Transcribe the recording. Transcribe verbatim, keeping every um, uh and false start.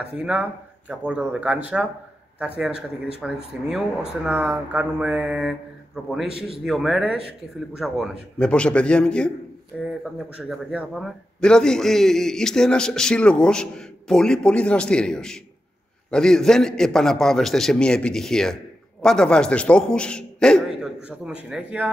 Αθήνα και από όλα τα Δωδεκάνησα. Θα έρθει ένας καθηγητής Πανεπιστημίου ώστε να κάνουμε προπονήσεις δύο μέρες και φιλικούς αγώνες. Με πόσα παιδιά, Μίκη; Ε, καμιά εικοσαριά παιδιά θα πάμε. Δηλαδή ε, είστε ένας σύλλογος πολύ πολύ δραστήριος. Δηλαδή δεν επαναπαύεστε σε μία επιτυχία. Πάντα βάζετε στόχους. Ε; Εννοείται ότι προσπαθούμε συνέχεια.